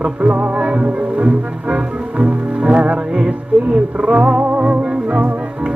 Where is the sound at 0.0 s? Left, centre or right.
Right.